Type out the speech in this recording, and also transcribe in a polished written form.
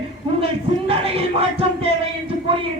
உங்கள் சிந்தனையில் மாற்றம் தேவை என்று கூறியிருக்கிறார்.